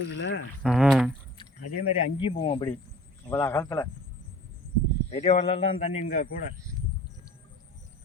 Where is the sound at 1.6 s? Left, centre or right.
Left.